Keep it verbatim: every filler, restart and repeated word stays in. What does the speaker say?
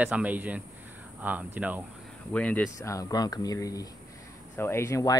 Yes, I'm Asian. Um, you know, we're in this uh, growing community. So Asian, white.